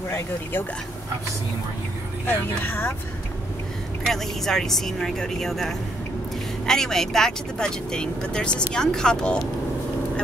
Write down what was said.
Where I go to yoga. I've seen where you go to yoga. Oh, you have? Apparently he's already seen where I go to yoga. Anyway, back to the budget thing. But there's this young couple. I